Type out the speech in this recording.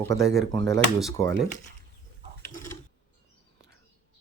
ఒక దగ్గరికి ఉండేలా చూసుకోవాలి.